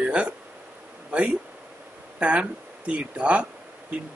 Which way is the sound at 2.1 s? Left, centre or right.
Right.